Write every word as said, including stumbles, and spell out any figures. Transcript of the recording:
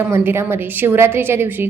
मंदिरामध्ये शिवरात्रीच्या दिवशी.